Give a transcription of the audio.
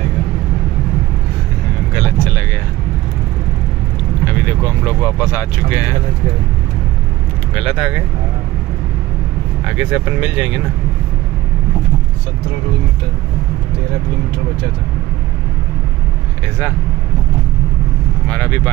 गलत चला गया। अभी देखो हम लोग वापस आ चुके हैं। गलत गए। गलत आ गए। आगे से अपन मिल जाएंगे ना। 17 किलोमीटर 13 किलोमीटर बचा था। ऐसा हमारा भी।